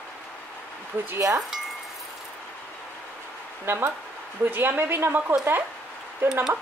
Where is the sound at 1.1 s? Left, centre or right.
Right.